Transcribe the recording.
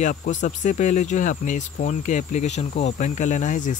आपको सबसे पहले जो है अपने इस फ़ोन के एप्लीकेशन को ओपन कर लेना है।